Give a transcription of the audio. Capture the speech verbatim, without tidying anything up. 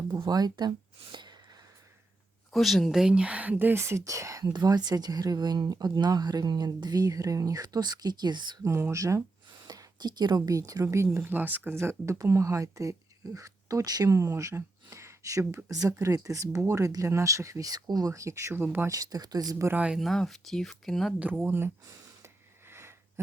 Забувайте. Кожен день десять, двадцять гривень, одна гривня, дві гривні, хто скільки зможе. Тільки робіть, робіть, будь ласка, допомагайте, хто чим може, щоб закрити збори для наших військових, якщо ви бачите, хтось збирає на автівки, на дрони.